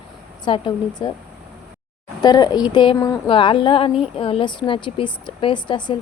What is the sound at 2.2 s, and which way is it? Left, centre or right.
Speech, centre.